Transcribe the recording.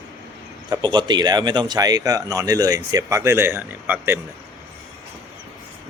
ถ้าปกติแล้วไม่ต้องใช้ก็นอนได้เลย เสียบปลั๊กได้เลยฮะเนี่ยปลั๊กเต็มเลย